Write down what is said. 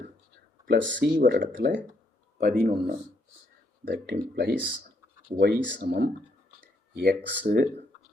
Plus C வர இடத்துல 11. That implies Y சமம் எக்ஸு.